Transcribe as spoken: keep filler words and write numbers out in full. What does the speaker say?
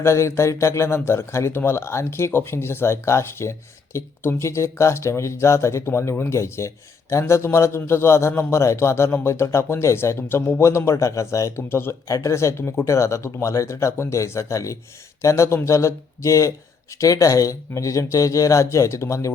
तारीख टाकल्यानंतर खाली तुम्हाला आणखी एक ऑप्शन दिसत आहे कास्टचे. ते तुमची जे कास्ट आहे, म्हणजे जात आहे, ते तुम्हाला निवडून घ्यायचे आहे. त्यानंतर तुम्हाला तुमचा जो आधार नंबर आहे तो आधार नंबर इथं टाकून द्यायचा आहे. तुमचा मोबाईल नंबर टाकायचा आहे. तुमचा जो ॲड्रेस आहे, तुम्ही कुठे राहता, तो तुम्हाला इथं टाकून द्यायचा खाली. त्यानंतर तुमच्याला जे स्टेट आहे, म्हणजे तुमचे जे राज्य आहे, ते तुम्हाला निवडून.